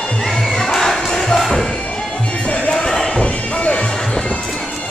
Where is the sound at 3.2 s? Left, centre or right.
Left.